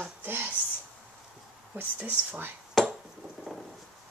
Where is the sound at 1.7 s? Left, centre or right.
Right.